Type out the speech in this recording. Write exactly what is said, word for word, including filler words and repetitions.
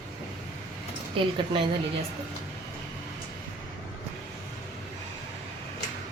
तेलकट नाही झाली जास्त.